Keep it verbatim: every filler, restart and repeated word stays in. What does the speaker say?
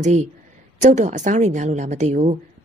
ကြီးကျုပ်တော့အစားတွေများလို့လားမသိဘူး။